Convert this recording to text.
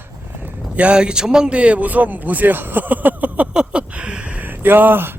야, 여기 전망대 모습 한번 보세요. 야.